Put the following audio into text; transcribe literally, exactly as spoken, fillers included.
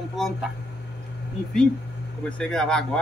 Plantar. Enfim, comecei a gravar agora.